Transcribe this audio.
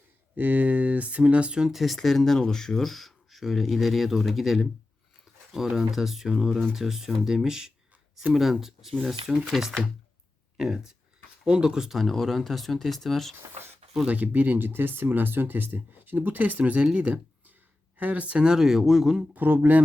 Simülasyon testlerinden oluşuyor. Şöyle ileriye doğru gidelim. Oryantasyon, oryantasyon demiş. Simülasyon testi. Evet. 19 tane oryantasyon testi var. Buradaki birinci test simülasyon testi. Şimdi bu testin özelliği de her senaryoya uygun problem.